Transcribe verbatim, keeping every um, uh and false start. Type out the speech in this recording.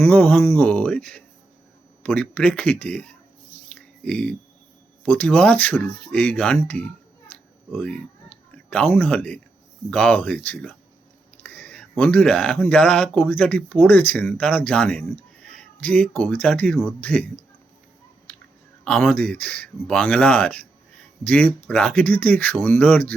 বঙ্গভঙ্গের পরিপ্রেক্ষিতে এই প্রতিবাদস্বরূপ এই গানটি ওই টাউন হলে গাওয়া হয়েছিল। বন্ধুরা, এখন যারা কবিতাটি পড়েছেন তারা জানেন যে কবিতাটির মধ্যে আমাদের বাংলার যে প্রাকৃতিক সৌন্দর্য।